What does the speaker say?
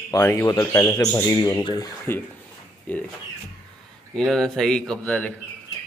पानी की बोतल पहले से भरी हुई होनी चाहिए। ये देखिए इन्होंने सही कब्जा ले।